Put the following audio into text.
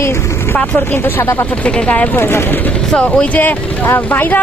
পাথর কিন্তু সাদা পাথর থেকে গায়েব হয়ে যাবে। সো ওই যে ভাইরাল।